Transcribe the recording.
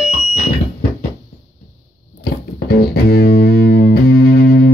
(no speech)